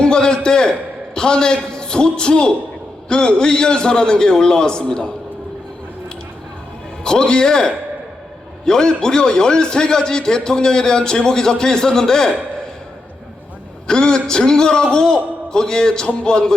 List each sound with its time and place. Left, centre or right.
0.0 s a sound: left
3.1 s a man's voice: left
7.0 s a man's voice: centre
13.8 s a man's voice: centre